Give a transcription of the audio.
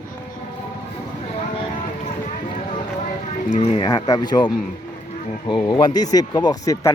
นี่ฮะท่านผู้ชม โอ้โห วันที่ 10เขาบอก 10 ธัน